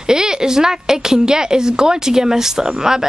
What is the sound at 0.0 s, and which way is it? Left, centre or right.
A woman's voice, centre.